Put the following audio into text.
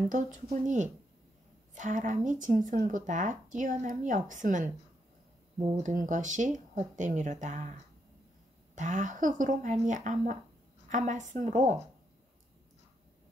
죽으니 사람이 짐승보다 뛰어남이 없음은 모든 것이 헛됨이로다. 다 흙으로 말미암았으므로.